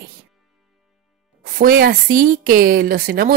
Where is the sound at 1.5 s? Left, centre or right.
Right.